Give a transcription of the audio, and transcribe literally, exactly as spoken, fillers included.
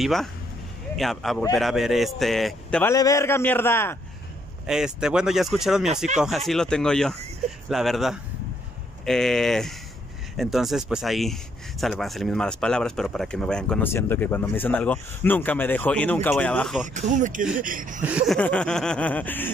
A, a volver a ver este... ¡Te vale verga, mierda! Este, bueno, ya escucharon mi hocico, así lo tengo yo, la verdad. Eh, entonces, pues ahí sale, van a salir mis malas palabras, pero para que me vayan conociendo que cuando me dicen algo, nunca me dejo y nunca voy abajo. ¿Cómo me quedé?